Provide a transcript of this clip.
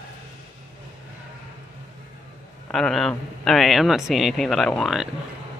I don't know. All right, I'm not seeing anything that I want.